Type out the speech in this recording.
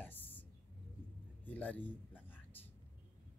Yes, Hilary Lang'at.